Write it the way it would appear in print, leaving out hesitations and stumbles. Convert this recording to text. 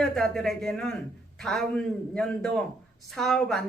참여자들에게는 다음 연도 사업.